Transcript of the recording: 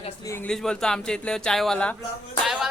कसली इंग्लिश बोलतो आमच्या इथले चायवाला. चायवाला.